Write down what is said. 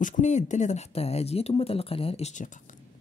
وشكون هي الدالة اللي تنحطها عادية ثم تلقى لها الاشتقاق؟